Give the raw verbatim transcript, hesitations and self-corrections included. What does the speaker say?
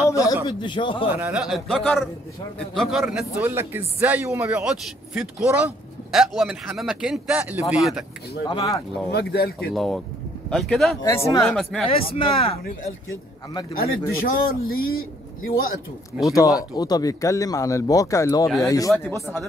هو بيحب الدشار. أنا لا، الذكر الذكر ناس تقول لك إزاي وما بيقعدش في كرة أقوى من حمامك انت اللي في غيتك. طبعا. الله مجدي قال كده. الله أكبر. قال كده؟ اسمع والله ما سمعت. اسمع. منير قال كده. عم مجدي قال الدشار ليه ليه وقته. مش ليه وقته. قوطه قوطه بيتكلم عن الواقع اللي هو بيعيشه. يعني أنا دلوقتي بص حضرتك.